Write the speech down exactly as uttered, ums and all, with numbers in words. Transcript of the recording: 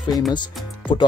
Famous.